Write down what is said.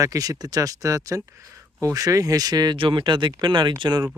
কৃষিতে চাষতে যাচ্ছেন অবশ্যই এসে জমিটা দেখবেন, আরেকজনের উপর।